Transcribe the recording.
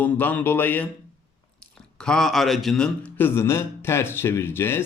Dolayı K aracının hızını ters çevireceğiz.